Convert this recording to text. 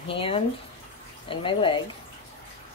Hand and my leg.